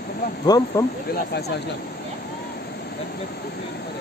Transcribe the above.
Vamos, vamos. Vê lá a paisagem lá.